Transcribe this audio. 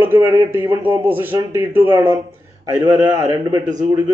നിങ്ങൾക്ക് വേണമെങ്കിൽ T1 composition T2 കാണാം. അതിന് വരെ ആ രണ്ട് മെട്രിക്സ് കൂടി.